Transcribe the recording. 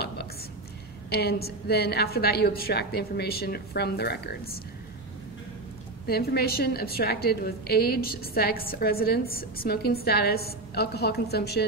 Logbooks. And then after that, you abstract the information from the records. The information abstracted was age, sex, residence, smoking status, alcohol consumption,